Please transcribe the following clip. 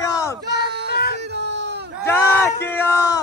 Jai Shri Ram.